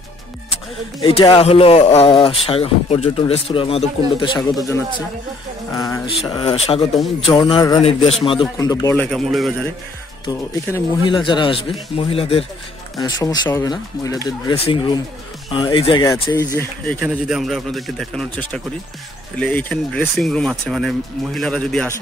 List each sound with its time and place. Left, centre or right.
1.0 s speech: centre
6.2 s speech: centre
10.2 s speech: centre